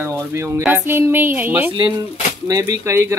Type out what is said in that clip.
और भी होंगे। मसलिन में ही है ये। मसलिन में भी कई।